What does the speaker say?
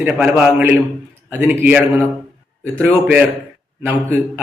പല ഭാഗങ്ങളിലും അതിന് കീഴടങ്ങുന്ന എത്രയോ പേർ നമുക്ക്.